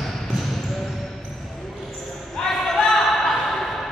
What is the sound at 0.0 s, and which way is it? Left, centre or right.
Basketball bounce, centre.